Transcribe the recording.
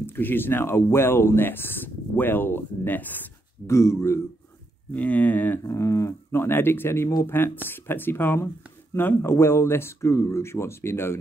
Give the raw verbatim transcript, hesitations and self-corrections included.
Because she's now a wellness, wellness guru. Yeah, uh, not an addict anymore, Pats, Patsy Palmer. No, a wellness guru she wants to be known.